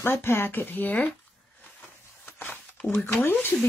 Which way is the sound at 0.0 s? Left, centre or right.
Left.